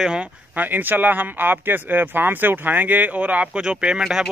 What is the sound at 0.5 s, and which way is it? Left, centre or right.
Speech, right.